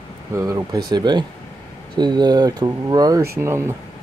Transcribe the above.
The little PCB. See the corrosion on.